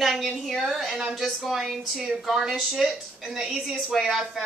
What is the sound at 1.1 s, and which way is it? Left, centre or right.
A woman's voice, centre.